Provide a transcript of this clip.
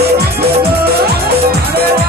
Radhe.